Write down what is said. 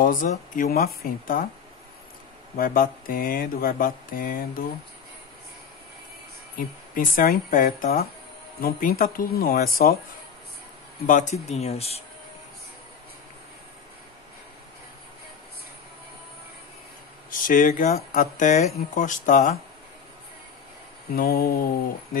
Rosa e o marfim, tá? Vai batendo, vai batendo. Em pincel em pé, tá? Não pinta tudo não, é só batidinhas. Chega até encostar no